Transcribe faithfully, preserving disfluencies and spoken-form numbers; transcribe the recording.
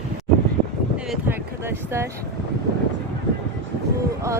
Evet arkadaşlar. Bu.